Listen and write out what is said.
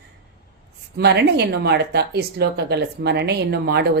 ಸ್ಮರಣೆಯನ್ನು ಮಾಡುತ್ತಾ ಈ ಶ್ಲೋಕಗಳ ಸ್ಮರಣೆಯನ್ನು ಮಾಡುವುದು.